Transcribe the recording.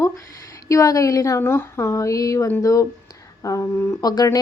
ಇವಾಗ ಇಲ್ಲಿ ನಾನು ಈ ಒಂದು ಒಗ್ಗರಣೆ.